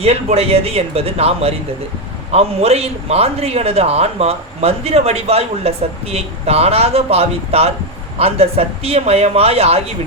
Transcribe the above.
இயல்புடையது என்பது நாம் அறிந்தது. அம்முறையில் மாந்திரிகனது ஆன்மா மந்திர வடிவாய் உள்ள சக்தியை தானாக பாவித்தால் அந்த சத்தியமயமாய் ஆகிவிடும்.